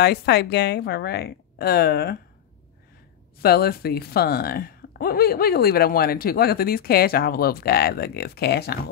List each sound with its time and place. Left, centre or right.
0.0 s a woman's voice: left
3.4 s speech: left